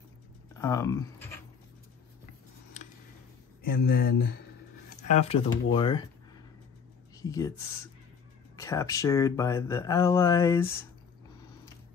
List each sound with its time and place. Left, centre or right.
0.6 s speech: centre
3.6 s speech: left
7.2 s speech: centre